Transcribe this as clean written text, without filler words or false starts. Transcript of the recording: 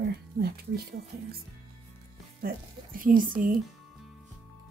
I have to refill things. But if you see,